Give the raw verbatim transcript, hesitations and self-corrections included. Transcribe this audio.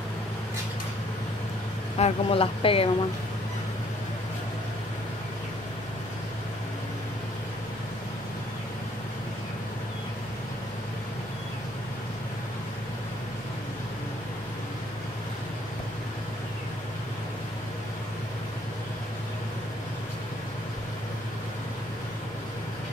A ver cómo las pegue, mamá.